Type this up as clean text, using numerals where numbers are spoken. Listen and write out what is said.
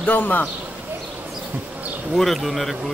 Doma. U uredu ne reguliramo.